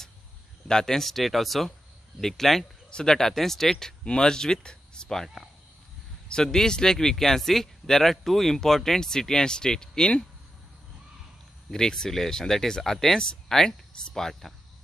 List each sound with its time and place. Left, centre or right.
0.7 s speech: centre
11.7 s speech: centre